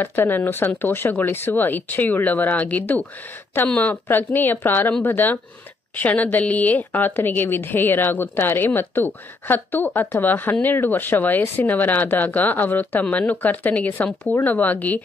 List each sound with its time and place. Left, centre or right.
0.0 s speech: left